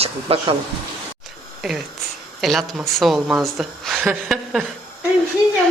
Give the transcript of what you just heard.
Bakalım. Evet. El atması olmazdı. Bir şey diyeceğim.